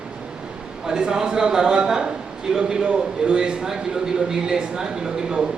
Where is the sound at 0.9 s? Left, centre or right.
Centre.